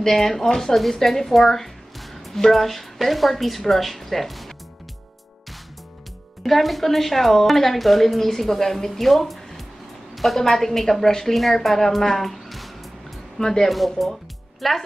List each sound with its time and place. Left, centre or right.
0.0 s a woman's voice: centre
2.0 s music: centre
2.4 s a woman's voice: centre
6.4 s a woman's voice: centre
13.4 s speech: centre
13.7 s a woman's voice: centre